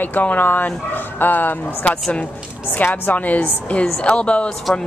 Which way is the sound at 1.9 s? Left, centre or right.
Left.